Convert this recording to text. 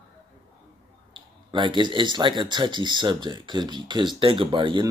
Like, it's like a touchy subject, because think about it.